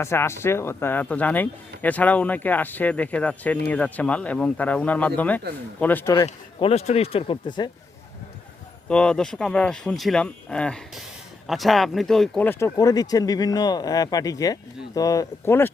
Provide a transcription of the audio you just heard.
কাছে আসছে, তা তো জানেই। এছাড়াও ওনাকে আসছে, দেখে যাচ্ছে, নিয়ে যাচ্ছে মাল এবং তারা ওনার মাধ্যমে কোলেস্টোরে স্টোর করতেছে। তো দর্শক, আমরা শুনছিলাম। আচ্ছা, আপনি তো ওই কোলেস্টোর করে দিচ্ছেন বিভিন্ন পার্টিকে, তো কোলেস্টোর।